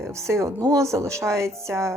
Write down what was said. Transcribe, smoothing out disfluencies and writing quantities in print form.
Все одно залишається.